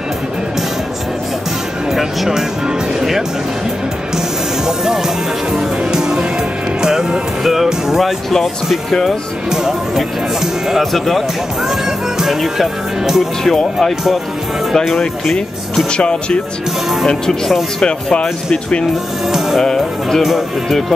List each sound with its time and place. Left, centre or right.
1.9 s music: centre
4.6 s music: centre
9.5 s speech: centre
13.4 s speech: centre
15.9 s speech: left
17.8 s speech: left
19.3 s speech: centre